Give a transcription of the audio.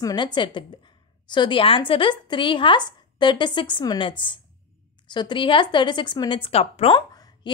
Minutes எடுத்துக்குது. So the answer is 3 hours 36 minutes. So 3 hours 36 மினிட்ஸ்க்கு அப்புறம்.